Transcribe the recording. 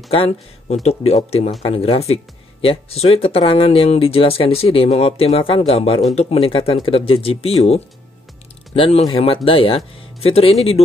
Untuk dioptimalkan grafik. Ya, sesuai keterangan yang dijelaskan di sini, mengoptimalkan gambar untuk meningkatkan kinerja GPU dan menghemat daya. Fitur ini.